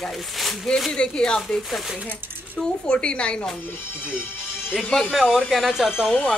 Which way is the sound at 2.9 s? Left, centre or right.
Left.